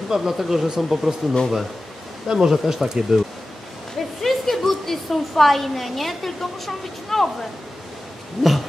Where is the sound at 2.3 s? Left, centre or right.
Centre.